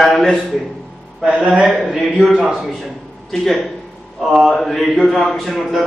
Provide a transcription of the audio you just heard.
Wireless पे। पहला है रेडियो ट्रांसमिशन, ठीक है। रेडियो ट्रांसमिशन मतलब।